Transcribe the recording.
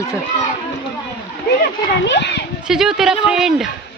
सिजु, तेरा फ्रेंड।